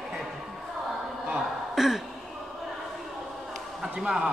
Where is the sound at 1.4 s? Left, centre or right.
Centre.